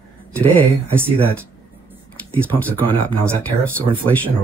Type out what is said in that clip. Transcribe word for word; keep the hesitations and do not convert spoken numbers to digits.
Today, I see that these pumps have gone up. Now, is that tariffs or inflation or